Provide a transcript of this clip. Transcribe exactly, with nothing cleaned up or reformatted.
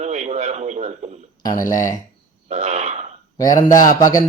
വൈകുന്നേരം പോയിട്ട് നിൽക്കുന്നുണ്ട്. ആണല്ലേ? ആ. വേറെന്താ ആപ്പാക്ക്?